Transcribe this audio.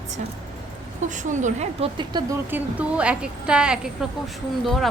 আচ্ছা, খুব সুন্দর। হ্যাঁ, প্রত্যেকটা দুল কিন্তু এক একটা এক এক রকম সুন্দর।